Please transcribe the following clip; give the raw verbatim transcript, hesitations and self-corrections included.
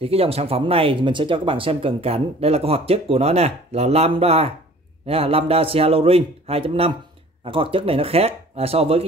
Thì cái dòng sản phẩm này thì mình sẽ cho các bạn xem cận cảnh. Đây là cái hoạt chất của nó nè, là Lambda nha, Lambda Cyhalothrin hai chấm năm. À, cái hoạt chất này nó khác à, so với cái